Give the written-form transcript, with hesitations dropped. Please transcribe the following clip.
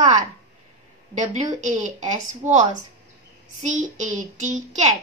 Car. WAS was. CAT cat.